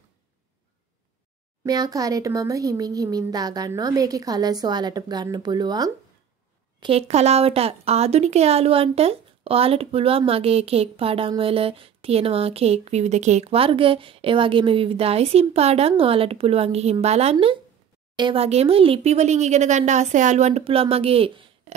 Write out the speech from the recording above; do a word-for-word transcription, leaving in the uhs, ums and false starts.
මේ ආකාරයට මම හිමින් හිමින් දාගන්නවා. මේකේ කලර්ස් ඔයාලට ගන්න පුළුවන්. කේක් කලාවට ආධුනික යාළුවන්ට ඔයාලට පුළුවන් මගේ කේක් පාඩම් වල තියෙනවා කේක් විවිධ කේක් වර්ග, ඒ වගේම විවිධ අයිසින් පාඩම් ඔයාලට පුළුවන් ගිහින් බලන්න. ඒ වගේම ලිපි වලින් ඉගෙන ගන්න ආස යාළුවන්ට පුළුවන් මගේ.